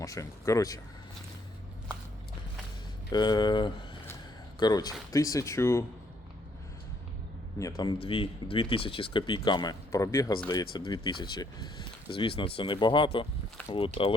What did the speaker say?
Машинку. Короче, 1000. Ні, там 2000 з копійками пробіга, здається, 2000. Звісно, це небагато. От, але.